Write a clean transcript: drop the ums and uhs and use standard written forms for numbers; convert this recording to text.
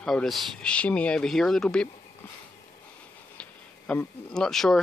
I'll just shimmy over here a little bit. I'm not sure.